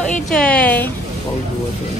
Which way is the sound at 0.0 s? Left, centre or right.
Centre.